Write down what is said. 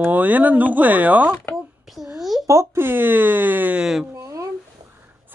얘는 누구예요? 보피. 뽀피. 네.